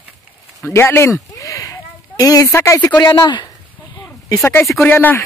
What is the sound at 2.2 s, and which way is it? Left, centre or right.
Speech, left.